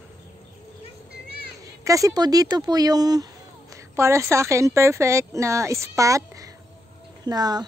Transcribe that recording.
Kasi po dito po yung para sa akin perfect na spot na.